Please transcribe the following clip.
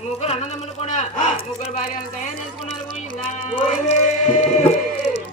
ముగ్గురు అన్నదమ్ములు కూడా ముగ్గురు భార్యలు తయారు చేసుకున్నారు. పోయిందా?